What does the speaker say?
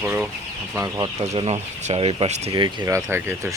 পরেও আপনার ঘরটা যেন চারিপাশ থেকে ঘেরা থাকে। তো।